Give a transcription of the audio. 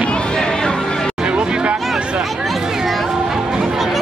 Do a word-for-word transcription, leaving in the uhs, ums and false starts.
Okay, we'll be back in a sec.